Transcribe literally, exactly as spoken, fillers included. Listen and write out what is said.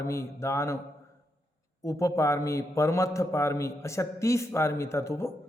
दान उपपारमी, परमर्थ पारमी अशा तीस पारमिता तो.